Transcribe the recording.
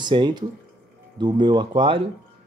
do meu aquário.